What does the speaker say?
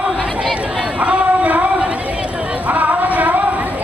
అనారోగ్యం, మన ఆరోగ్యం.